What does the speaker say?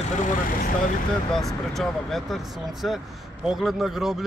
Drvored stavite da sprečava vetar, sunce, pogled na groblje.